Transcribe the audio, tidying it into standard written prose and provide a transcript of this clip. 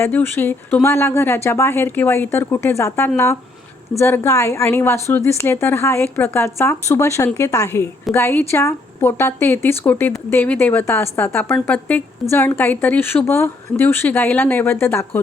दिवशी तुम्हाला घराच्या बाहेर किंवा इतर कुठे जाताना जर गाय आणि वासरू दिसले तर हा एक प्रकारचा शुभ संकेत आहे. गायीच्या पोटात 33 कोटी देवी देवता असतात. आपण प्रत्येक जण काहीतरी शुभ दिवशी गायीला नैवेद्य दाखवतो.